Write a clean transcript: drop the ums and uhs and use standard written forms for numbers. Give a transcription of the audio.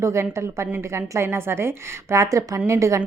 గంటలు 12 గంటలు అయినా సరే రాత్రి 12 గంటలు.